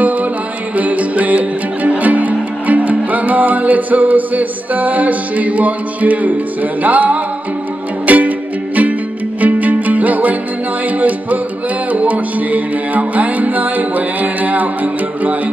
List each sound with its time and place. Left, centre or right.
0.0 s music: right